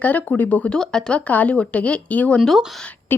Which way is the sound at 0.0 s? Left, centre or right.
Left.